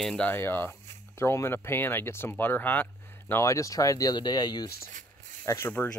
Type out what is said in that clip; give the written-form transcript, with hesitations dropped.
And I throw them in a pan. I get some butter hot. Now, I just tried the other day, I used extra virgin.